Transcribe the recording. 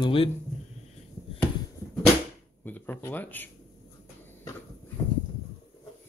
The lid with the proper latch.